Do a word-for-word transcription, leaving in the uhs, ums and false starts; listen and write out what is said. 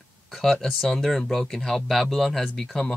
cut asunder and broken, how Babylon has become a